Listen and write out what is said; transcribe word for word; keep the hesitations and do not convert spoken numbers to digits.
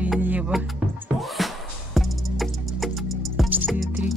Небо. Ветрики.